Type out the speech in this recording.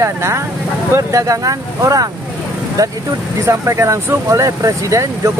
Perdagangan orang. Dan itu disampaikan langsung oleh Presiden Joko.